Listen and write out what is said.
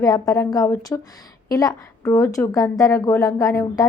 వ్యాపారం కావచ్చు, ఇలా రోజు గందరగోళంగానే ఉంటారు.